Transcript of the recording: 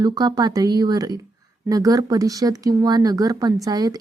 तालुका पातळीवरील नगर परिषद किंवा नगर पंचायत.